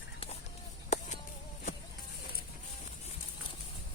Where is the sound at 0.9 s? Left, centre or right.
Left.